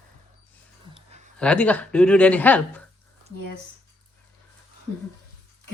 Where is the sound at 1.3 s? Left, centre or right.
Centre.